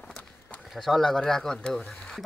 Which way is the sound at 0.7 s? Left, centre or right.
Centre.